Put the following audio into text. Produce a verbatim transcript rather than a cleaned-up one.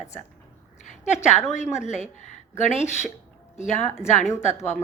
या चार ओळीमधले गणेश या जाणीव तत्वामध्ये.